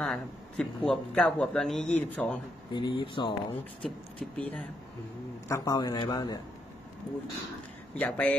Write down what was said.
ากครับ10 ขวบ9 ขวบตอนนี้22ครับ ปีนี้22 10 ปีได้ครับ ตั้งเป้ายังไงบ้างเนี่ย อยากไป